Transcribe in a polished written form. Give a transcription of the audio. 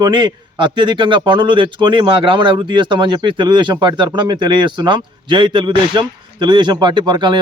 అత్యధికంగా పనులు తెచ్చుకొని మా గ్రామాన్ని అభివృద్ధి చేస్తామని చెప్పి తెలుగుదేశం పార్టీ తరఫున మేము తెలియజేస్తున్నాం. జై తెలుగుదేశం, తెలుగుదేశం పార్టీ పరకాల.